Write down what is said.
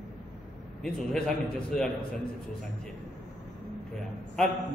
你主推产品就是要两生子出三件，对啊，啊。